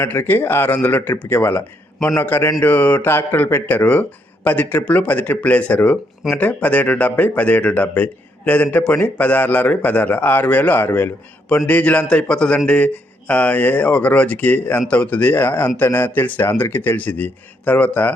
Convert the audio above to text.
కిలోమీటర్కి 600 ట్రిప్కి ఇవ్వాలి. మొన్న ఒక 2 ట్రాక్టర్లు పెట్టారు, 10 ట్రిప్పులు 10 ట్రిప్పులు వేశారు. అంటే 17 70 17 70, లేదంటే పోనీ 16 60 16 6000 6000. పోనీ డీజిల్ ఎంత అయిపోతుందండి ఒక రోజుకి ఎంత అవుతుంది అంతనే తెలుసు, అందరికీ తెలిసింది. తర్వాత.